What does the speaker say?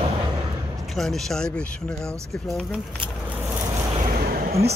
Die kleine Scheibe ist schon rausgeflogen. Und ist